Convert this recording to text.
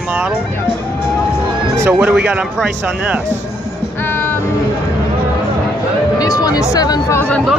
Model? Yeah. So what do we got on price on this? This one is $7,000.